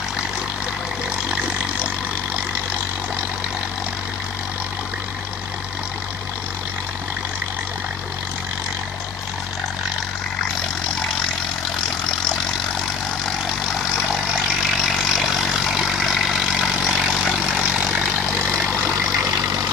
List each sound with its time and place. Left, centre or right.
13.7 s vehicle: centre
18.7 s vehicle: right